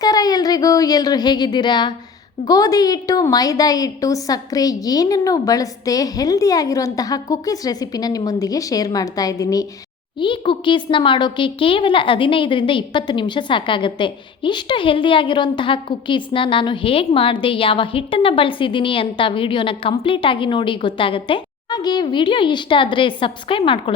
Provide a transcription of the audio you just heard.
ನಮಸ್ಕಾರ ಎಲ್ರಿಗೂ, ಎಲ್ಲರೂ ಹೇಗಿದ್ದೀರಾ? ಗೋಧಿ ಹಿಟ್ಟು, ಮೈದಾ ಹಿಟ್ಟು, ಸಕ್ಕರೆ ಏನನ್ನು ಬಳಸದೆ ಹೆಲ್ದಿಯಾಗಿರುವಂತಹ ಕುಕ್ಕೀಸ್ ರೆಸಿಪಿನ ನಿಮ್ಮೊಂದಿಗೆ ಶೇರ್ ಮಾಡ್ತಾ ಇದ್ದೀನಿ. ಈ ಕುಕ್ಕೀಸ್ನ ಮಾಡೋಕೆ ಕೇವಲ 15ರಿಂದ 20 ನಿಮಿಷ ಸಾಕಾಗುತ್ತೆ. ಇಷ್ಟು ಹೆಲ್ದಿಯಾಗಿರುವಂತಹ ಕುಕ್ಕೀಸ್ನ ನಾನು ಹೇಗೆ ಮಾಡಿದೆ, ಯಾವ ಹಿಟ್ಟನ್ನು ಬಳಸಿದ್ದೀನಿ ಅಂತ ವಿಡಿಯೋನ ಕಂಪ್ಲೀಟಾಗಿ ನೋಡಿ ಗೊತ್ತಾಗುತ್ತೆ. ಹಾಗೆ ವಿಡಿಯೋ ಇಷ್ಟ ಆದರೆ ಸಬ್ಸ್ಕ್ರೈಬ್ ಮಾಡ್ಕೊಳ್ಳೋ.